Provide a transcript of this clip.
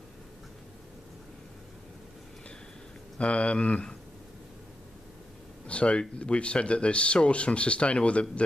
So we've said that there's source from sustainable, the